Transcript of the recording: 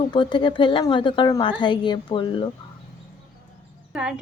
উপর থেকে ফেললাম, হয়তো কারোর মাথায় গিয়ে পড়লো।